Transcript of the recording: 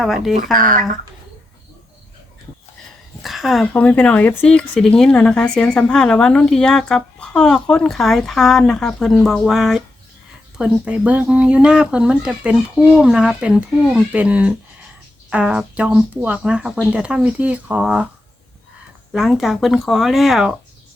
สวัสดีค่ะ ค่ะพอมีพี่น้อง FC ก็สิได้ยินแล้วนะคะ เสียงสัมภาษณ์ระหว่างนนทิยากับพ่อคนขายทานนะคะ เพิ่นบอกว่า เพิ่นไปเบิ่งอยู่หน้าเพิ่นมันจะเป็นพุ่มนะคะ เป็นพุ่มเป็น จอมปลวกนะคะ เพิ่นจะทำวิธีขอ หลังจากเพิ่นขอแล้ว